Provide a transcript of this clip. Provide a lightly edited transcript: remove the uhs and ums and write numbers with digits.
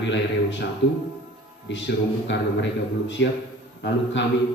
Wilayah Reon 1 di Sirumbu karena mereka belum siap, lalu kami